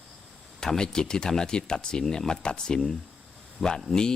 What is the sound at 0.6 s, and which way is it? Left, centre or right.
Speech, centre.